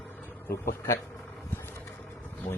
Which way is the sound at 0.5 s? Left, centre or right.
Left.